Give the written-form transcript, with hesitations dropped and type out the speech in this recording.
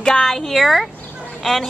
Guy here, and